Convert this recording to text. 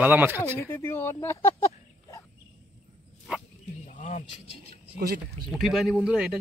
আলাদা মাছ খাচ্ছে। উঠি পাইনি বন্ধুরা, এটা।